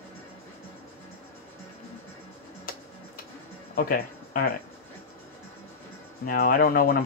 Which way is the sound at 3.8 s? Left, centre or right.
Left.